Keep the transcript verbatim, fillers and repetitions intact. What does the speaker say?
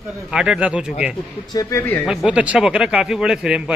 आठ आठ दांत हो चुके हैं। कुछ, कुछ छह पे भी है। भाई बहुत अच्छा बकरा, काफ़ी बड़े फ्रेम पर।